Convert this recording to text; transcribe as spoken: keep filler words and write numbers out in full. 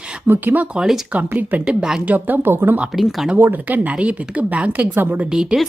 முக்கியமாக college complete பண்ணிட்டு bank job தான் போகணும் அப்படின்னு கனவோடு இருக்க நிறைய பேருக்கு பேங்க் எக்ஸாமோட டீட்டெயில்ஸ்.